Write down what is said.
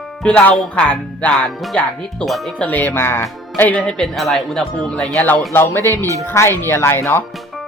คือเราผ่านด่านทุกอย่างที่ตรวจเอ็กซเรย์มา เอ้ยไม่ให้เป็นอะไรอุณหภูมิอะไรเงี้ยเราไม่ได้มีไข้มีอะไรเนาะ